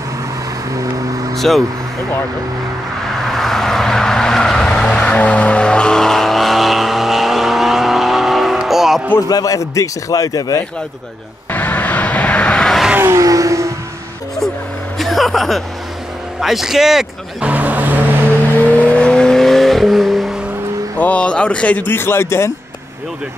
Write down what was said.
Zo. Ook wel hard hoor. Oh, Porsche blijft wel echt het dikste geluid hebben, hè? Geen geluid altijd, ja. Hij is gek! Oh, het oude GT3 geluid, Dan. Heel dik.